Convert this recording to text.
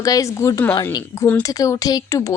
Guys, good morning. ঘুম থেকে উঠে একটু।